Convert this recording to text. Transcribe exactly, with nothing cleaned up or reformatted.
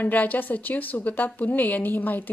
मंडळाच्या सचिव सुगता पुन्ने यांनी ही माहिती.